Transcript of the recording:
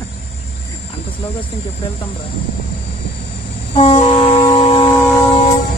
అంత స్లోగా వస్తే ఇంకెప్పుడు వెళ్తాం రా.